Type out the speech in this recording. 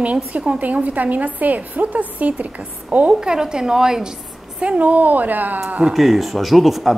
Alimentos que contenham vitamina C, frutas cítricas ou carotenoides, cenoura. Por que isso? Ajuda a